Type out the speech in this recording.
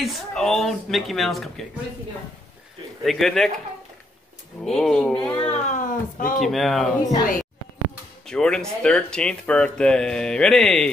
Nice old Mickey Mouse cupcakes. What is he doing? They good, Nick? Mickey Mouse. Mickey Mouse. Boy. Jordan's 13th birthday. Ready?